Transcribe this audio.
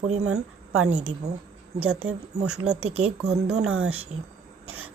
পরিমাণ পানি দিব, যাতে মশলা থেকে গন্ধ না আসে।